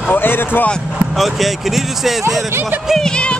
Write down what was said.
Oh, 8 o'clock. Okay, Khadijah says 8 o'clock. In the PM.